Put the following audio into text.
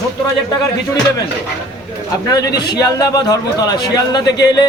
70,000 টাকার খিচুড়ি দেবেন। আপনারা যদি শিয়ালদা বা ধর্মতলা, শিয়ালদা থেকে এলে।